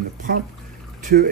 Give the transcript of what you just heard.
The pump to